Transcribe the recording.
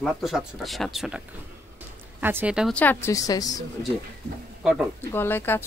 মাত্র 700 টাকা। 700 টাকা। আচ্ছা, এটা হচ্ছে 38 সাইজ। জি, কটন। গলায় কাজ।